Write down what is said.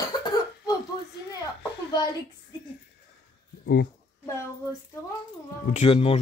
On va pas au ciné, on va à Alexis. Où? Bah au restaurant, on va Où tu viens de manger?